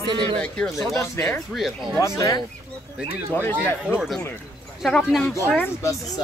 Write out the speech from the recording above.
Came back here and they lost game three at home. Water. So they needed to win game four to Sarap ng shrimp. Best of